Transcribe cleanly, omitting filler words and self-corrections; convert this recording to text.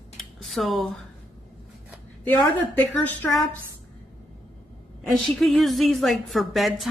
So they are the thicker straps, and she could use these like for bedtime.